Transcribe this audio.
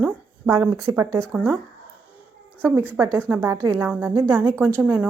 బాగా mixie పట్టేసుకుందాం. So mixie పట్టేసుకున్న batter ఇలా ఉందండి. దానికి కొంచెం నేను